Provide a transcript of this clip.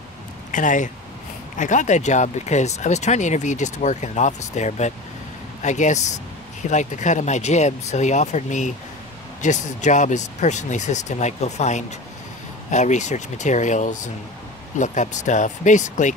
And I got that job because I was trying to interview just to work in an office there, but I guess he liked the cut of my jib, so he offered me just a job as personal assistant, like go find research materials and look up stuff. Basically,